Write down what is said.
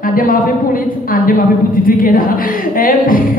And them have to pull it and them have to put it together. Amen.